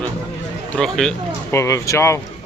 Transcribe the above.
Трохи повивчав.